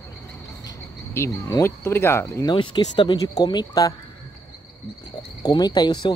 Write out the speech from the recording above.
E muito obrigado. E não esqueça também de comentar. Comenta aí o seu